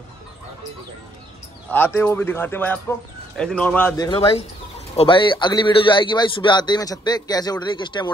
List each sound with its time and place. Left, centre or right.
1.7 s a man's voice: centre